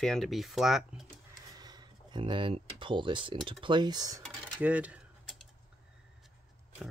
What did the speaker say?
Fan to be flat, and then pull this into place. Good. All